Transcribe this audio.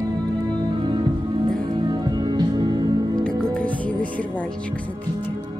Да. Такой красивый сервальчик, смотрите.